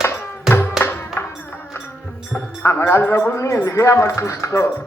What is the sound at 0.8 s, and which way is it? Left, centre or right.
Music, left.